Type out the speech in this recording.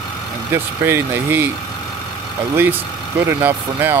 and dissipating the heat, at least good enough for now.